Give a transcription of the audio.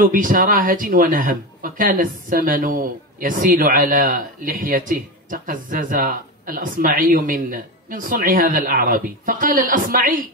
بشراهة ونهم، وكان السمن يسيل على لحيته. تقزز الأصمعي من صنع هذا الأعرابي، فقال الأصمعي: